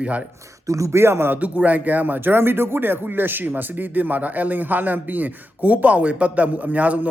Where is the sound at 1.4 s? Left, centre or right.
Right.